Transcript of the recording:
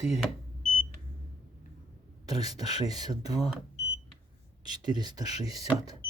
362, 460.